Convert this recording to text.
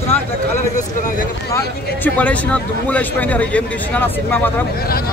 ఇట్లా కాలర్ ఎగరేసుకుంటున్నా, ఇచ్చి పడేసిన దుమ్ము లేచిపోయింది. అరే ఏం తీసినా నా సినిమా మాత్రం.